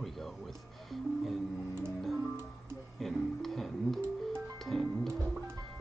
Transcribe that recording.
We go with intend, tend.